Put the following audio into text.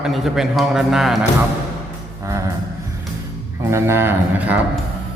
อันนี้จะเป็นห้องด้านหน้านะครับ ห้องด้านหน้านะครับ